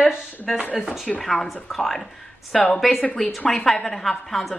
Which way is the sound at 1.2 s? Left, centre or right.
Centre.